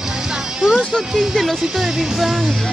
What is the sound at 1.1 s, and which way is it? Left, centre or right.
Speech, centre.